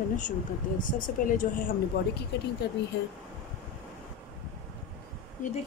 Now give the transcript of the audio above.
करना शुरू करते हैं। सबसे पहले जो है हमने बॉडी की कटिंग करनी है। ये देखिए।